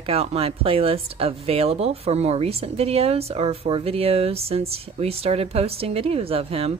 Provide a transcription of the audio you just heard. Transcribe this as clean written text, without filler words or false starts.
Check out my playlist available for more recent videos or for videos since we started posting videos of him.